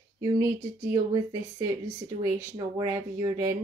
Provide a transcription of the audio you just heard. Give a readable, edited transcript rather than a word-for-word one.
You need to deal with this certain situation or wherever you're in.